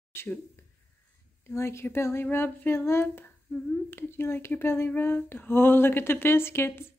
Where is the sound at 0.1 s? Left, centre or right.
Left.